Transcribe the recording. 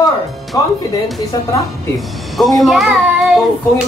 Confidence is attractive. Kung yung mga